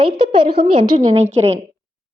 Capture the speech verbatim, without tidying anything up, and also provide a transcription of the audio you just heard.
பெருகும் என்று நினைக்கிறேன்.